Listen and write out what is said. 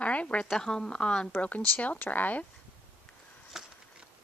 All right, we're at the home on Brokenshell Drive.